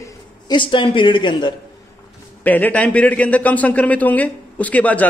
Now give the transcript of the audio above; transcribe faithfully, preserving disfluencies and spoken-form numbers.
इस time period के अंदर, पहले टाइम पीरियड के अंदर कम संक्रमित होंगे, उसके बाद।